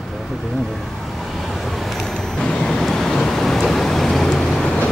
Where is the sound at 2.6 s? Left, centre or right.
Centre.